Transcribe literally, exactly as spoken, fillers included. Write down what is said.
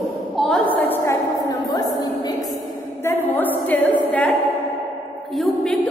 All such type of numbers he picks. Then horse tells that you picked.